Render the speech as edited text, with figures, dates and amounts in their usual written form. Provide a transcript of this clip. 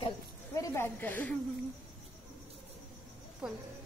Very bad girl.